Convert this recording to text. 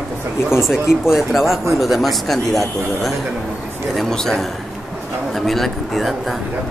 Y con su equipo de trabajo y los demás candidatos, ¿verdad? Tenemos también a la candidata.